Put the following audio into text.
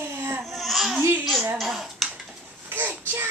Yeah. Good job.